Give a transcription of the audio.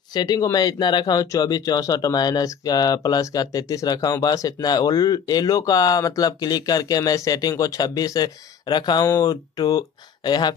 Setting को मैं इतना रखा हूँ 24 64 माइनस का प्लस का 33 रखा हूँ, बस इतना। येलो का मतलब क्लिक करके मैं सेटिंग को 26 रखा हूँ, टू यहाँ।